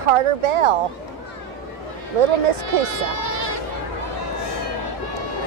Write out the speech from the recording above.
Carter Bell, Little Miss Coosa.